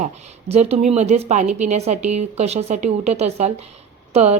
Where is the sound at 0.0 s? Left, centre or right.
Right.